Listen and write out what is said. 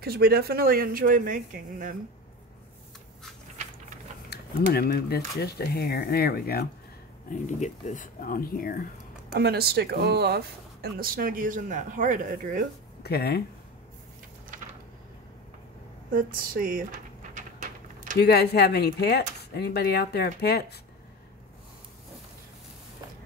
Because we definitely enjoy making them. I'm going to move this just a hair. There we go. I need to get this on here. I'm going to stick Olaf and the Snuggies in that heart I drew. Okay. Let's see. Do you guys have any pets? Anybody out there have pets?